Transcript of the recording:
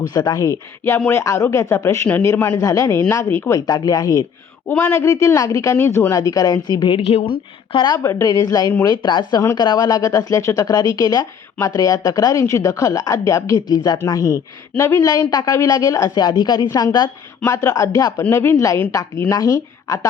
घुसत आहे. यामुळे आरोग्याचा प्रश्न निर्माण झाल्याने नागरिक वैतागले आहेत. उमानगरीतील नागरिकांनी झोन अधिकाऱ्यांची भेट घेऊन खराब ड्रेनेज लाईनमुळे त्रास सहन करावा लागत असल्याच्या तक्रारी केल्या. मात्र या तक्रारींची दखल अद्याप घेतली जात नाही. नवीन लाईन टाकावी लागेल असे अधिकारी सांगतात, मात्र अद्याप नवीन लाईन टाकली नाही. आता.